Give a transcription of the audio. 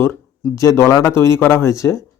যে দলাটা তৈরি করা হয়েছে।